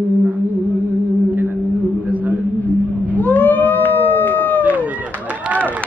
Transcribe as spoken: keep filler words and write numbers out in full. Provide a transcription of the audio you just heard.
Kennen. Deshalb.